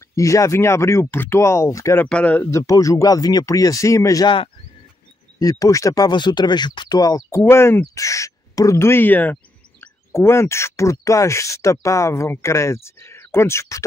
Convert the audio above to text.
E já vinha abrir o portal, que era para depois o gado vinha por aí acima já, e depois tapava-se outra vez o portal. Quantos perdia, quantos portais se tapavam, credo, quantos portais.